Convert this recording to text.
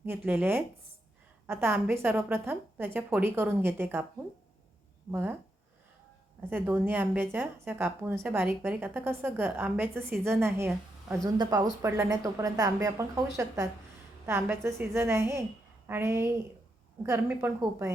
घेतलेले आहेत. आता आंबे सर्वप्रथम त्याच्या फोडी करून घेते कापून. बघा, असे दोन्ही आंब्याच्या अशा कापून अशा बारीक बारीक. आता कसं आंब्याचं सीझन आहे, अजून तर पाऊस पडला नाही तोपर्यंत आंबे आपण खाऊ शकतात. तर आंब्याचं सीझन आहे आणि गरमी पण खूप आहे.